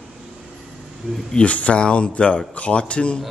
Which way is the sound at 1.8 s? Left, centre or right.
Left.